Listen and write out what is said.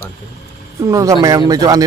Nó sao mày cho ăn.